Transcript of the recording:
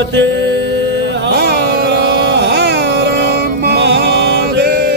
Har Har Mahadev.